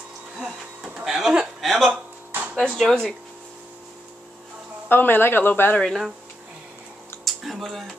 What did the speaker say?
Amber? Amber? That's Josie. Oh man, I got low battery now. Amber.